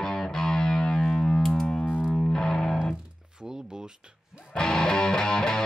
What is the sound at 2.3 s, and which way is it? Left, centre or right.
Music, centre.